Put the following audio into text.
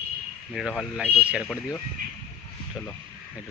ভিডিওটা ভালো লাইক ও শেয়ার করে দিও। চলো।